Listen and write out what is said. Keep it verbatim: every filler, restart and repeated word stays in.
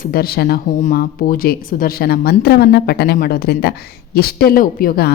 ಸುದರ್ಶನ ಹೋಮ, ಪೂಜೆ, ಸುದರ್ಶನ ಮಂತ್ರವನ್ನು ಪಠನೆ ಮಾಡೋದ್ರಿಂದ ಎಷ್ಟೆಲ್ಲ ಉಪಯೋಗ.